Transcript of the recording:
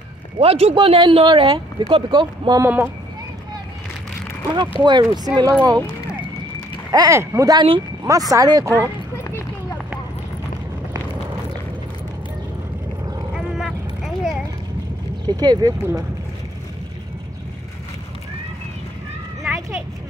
Wọ́n júgbó náà nà rẹ̀ bíkóbíkó mọ́mọ́mọ́. Má kó ẹrù sí mi lọ́wọ́ o. Ẹ mú dání, má sáré kan. Kèké ìvépù náà.